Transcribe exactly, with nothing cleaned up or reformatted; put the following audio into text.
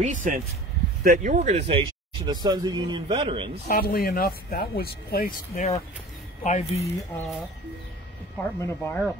Recent that your organization, the Sons of Union Veterans. Oddly enough, that was placed there by the uh, Department of Ireland.